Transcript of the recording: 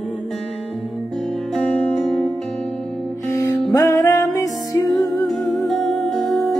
But I miss you.